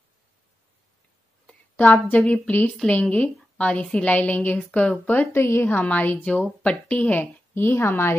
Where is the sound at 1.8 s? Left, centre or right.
Left.